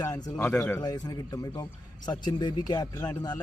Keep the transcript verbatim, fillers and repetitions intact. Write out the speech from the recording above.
ചാൻസുകൾ അതെ, അതെ. പ്ലേയേഴ്സിന് കിട്ടും. ഇപ്പം സച്ചിൻ ബേബി ക്യാപ്റ്റനായിട്ട് നല്ല.